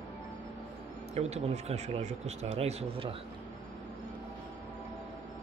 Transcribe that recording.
Ia uite, mă, nu jucam și eu la jocul ăsta, Rise of Ra.